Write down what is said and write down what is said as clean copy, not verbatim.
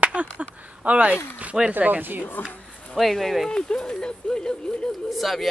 All right, wait a second. Wait, wait, wait. What's up,